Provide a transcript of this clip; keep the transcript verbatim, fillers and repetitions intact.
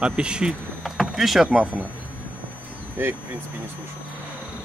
А пищит? Пищат мафона. Я их, в принципе, не слышу.